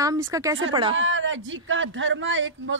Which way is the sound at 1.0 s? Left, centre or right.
Right.